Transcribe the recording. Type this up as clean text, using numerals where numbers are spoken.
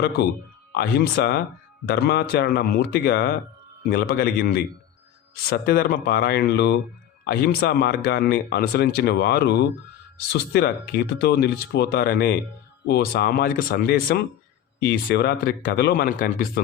వరకు అహింస ధర్మాచరణ మూర్తిగా నిలపగలిగింది. సత్యధర్మ పారాయణులు, అహింసా మార్గాన్ని అనుసరించిన వారు సుస్థిర కీర్తితో నిలిచిపోతారనే ఓ సామాజిక సందేశం ఈ శివరాత్రి కథలో మనకు కనిపిస్తుంది.